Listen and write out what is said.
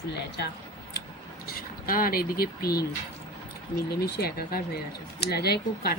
লেজা সাদা আর এদিকে পিঙ্ক মিলেমিশে একাকার হয়ে গেছে। লেজায় খুব কাটা।